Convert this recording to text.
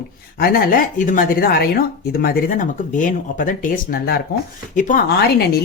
அதனால இது மாதிரி தான் அரையணும். இது மாதிரி தான் நமக்கு வேணும். அப்பதான் டேஸ்ட் நல்லா இருக்கும். இப்போ ஆறின.